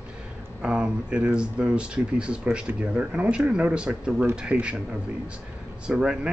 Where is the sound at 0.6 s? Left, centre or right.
Centre.